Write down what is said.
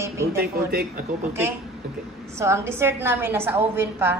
Take, take. Ako po Okay. Take. Okay. So, ang dessert namin nasa oven pa.